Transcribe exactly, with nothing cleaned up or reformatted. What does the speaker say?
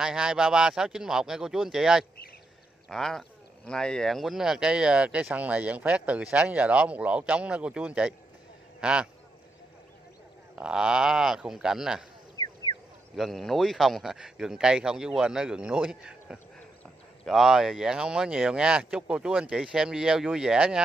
Hai hai ba ba sáu chín một nha cô chú anh chị ơi. Đó, nay dạng quýnh cái cái sân này dạng phét từ sáng giờ đó một lỗ trống đó cô chú anh chị ha. Đó, khung cảnh nè, gần núi không, gần cây không chứ quên nó gần núi. Rồi dạng không nói nhiều nha, chúc cô chú anh chị xem video vui vẻ nha.